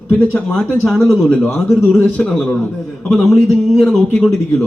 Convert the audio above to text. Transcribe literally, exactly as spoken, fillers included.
പിന്നെ ച- മാറ്റാൻ ചാനലൊന്നുമില്ലല്ലോ, ആകെ ഒരു ദൂരദർശനാണല്ലോ ഉള്ളൂ. അപ്പൊ നമ്മൾ ഇതിങ്ങനെ നോക്കിക്കൊണ്ടിരിക്കുമല്ലോ.